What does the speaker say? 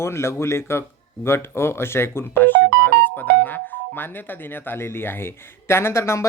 लघुलेखक गट अ अशा एकूण 522 पदांना मान्यता देण्यात आलेली आहे. त्यानंतर नंबर